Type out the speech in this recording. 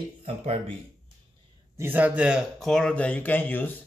and part B. These are the colors that you can use.